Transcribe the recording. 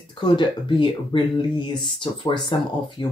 could be released for some of you.